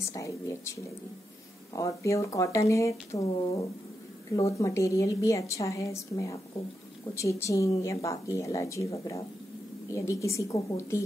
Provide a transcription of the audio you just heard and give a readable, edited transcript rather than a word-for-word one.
Style भी अच्छी लगी। और प्योर कॉटन है तो क्लोथ मटेरियल भी अच्छा है। इसमें आपको कुछ इचिंग या बाकी एलर्जी वगैरह यदि किसी को होती।